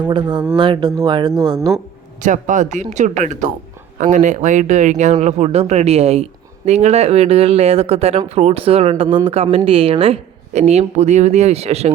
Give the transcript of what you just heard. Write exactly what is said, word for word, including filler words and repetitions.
കൂടെ നന്നായിട്ടൊന്ന് വഴന്നു വന്നു. ചപ്പാത്തിയും ചുട്ടെടുത്തു. അങ്ങനെ വൈകിട്ട് കഴിക്കാനുള്ള ഫുഡും റെഡിയായി. നിങ്ങളുടെ വീടുകളിൽ ഏതൊക്കെ തരം ഫ്രൂട്ട്സുകളുണ്ടെന്നൊന്ന് കമൻറ്റ് ചെയ്യണേ. ഇനിയും പുതിയ പുതിയ വിശേഷങ്ങൾ.